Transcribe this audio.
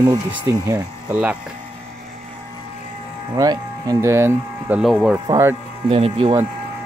Remove this thing here, the lock. Alright, and then the lower part. And then if you want